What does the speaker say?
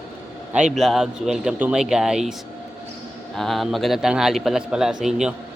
Hi vlogs, welcome to my guys. Magandang tanghali pala sa inyo.